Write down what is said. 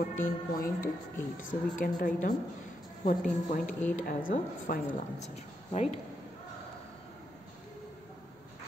14.8. So we can write down 14.8 as a final answer, right?